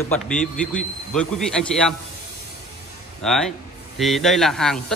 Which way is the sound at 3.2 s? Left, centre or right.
Centre.